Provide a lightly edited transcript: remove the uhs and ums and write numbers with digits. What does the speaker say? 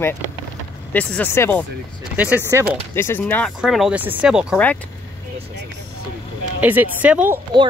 This is a civil. This is civil. This is not criminal. This is civil, correct? Is it civil or